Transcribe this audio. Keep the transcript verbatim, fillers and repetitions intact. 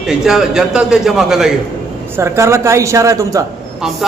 त्यांच्या जनताच त्यांच्या मागं लागेल. सरकारला काय इशारा आहे तुमचा? आमचा.